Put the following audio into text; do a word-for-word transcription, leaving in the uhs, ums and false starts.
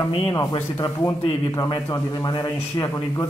Cammino, questi tre punti vi permettono di rimanere in scia con il Gozzano.